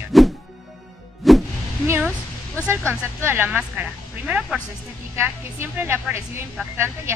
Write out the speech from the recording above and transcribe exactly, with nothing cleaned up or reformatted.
Muse usa el concepto de la máscara, primero por su estética, que siempre le ha parecido impactante y.